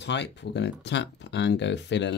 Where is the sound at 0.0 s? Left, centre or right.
Left.